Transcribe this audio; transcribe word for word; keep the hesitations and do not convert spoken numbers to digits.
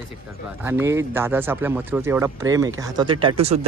आणि दादाचा आपल्या मथुरवरती एवढा प्रेम आहे की हातावरती टॅटू सुद्धा.